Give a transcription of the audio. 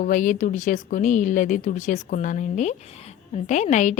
అవి తుడిచేసుకుని ఇల్లు అది తుడిచేసుకున్నానండి. అంటే నైట్.